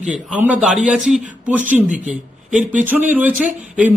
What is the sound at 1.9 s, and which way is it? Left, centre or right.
Speech, right.